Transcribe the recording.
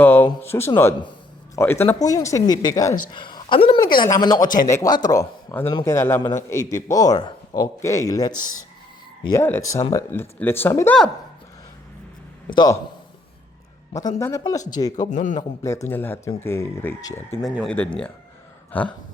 So, susunod. O, ito na po yung significance. Ano naman ang kinalaman ng 84? Ano naman kinalaman ng 84? Okay, let's sum it up. Ito. Matanda na pala si Jacob, no? Nakumpleto niya lahat yung kay Rachel. Tingnan niyo ang edad niya. Ha?